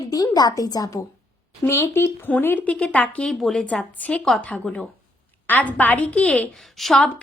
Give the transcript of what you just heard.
দিন রাতে যাব। মেয়েটি ফোনের দিকে তাকিয়েই বলে যাচ্ছে কথাগুলো। আজ বাড়ি গিয়ে সব।